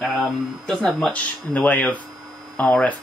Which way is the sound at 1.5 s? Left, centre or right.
Left.